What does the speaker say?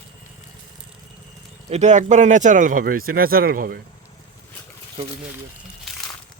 এটা একবারে ন্যাচারাল ভাবে হয়েছে, ন্যাচারাল ভাবে। ছবি নিয়ে।